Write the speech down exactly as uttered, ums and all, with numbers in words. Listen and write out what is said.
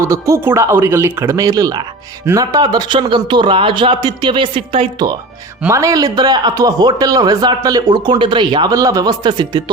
ಯಾವುದಕ್ಕೂ ಕೂಡ ಅವರಿಗಲ್ಲಿ ಕಡಿಮೆ ಇರಲಿಲ್ಲ. ನಟ ದರ್ಶನ್ಗಂತೂ ರಾಜಾತಿಥ್ಯವೇ ಸಿಗ್ತಾ ಇತ್ತು. ಮನೆಯಲ್ಲಿದ್ದರೆ ಅಥವಾ ಹೋಟೆಲ್ ರೆಸಾರ್ಟ್ನಲ್ಲಿ ಉಳ್ಕೊಂಡಿದ್ರೆ ಯಾವೆಲ್ಲ ವ್ಯವಸ್ಥೆ ಸಿಗ್ತಿತ್ತು.